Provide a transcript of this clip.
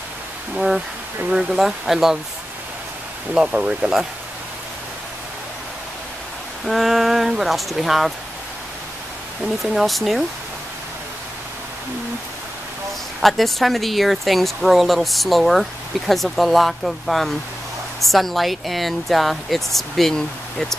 More arugula. I love, love arugula. And what else do we have? Anything else new? At this time of the year, things grow a little slower because of the lack of sunlight, and it's been